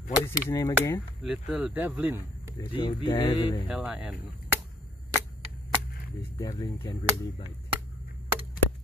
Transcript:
What is his name again? Little Devlin. Little Dvalin. This Devlin can really bite.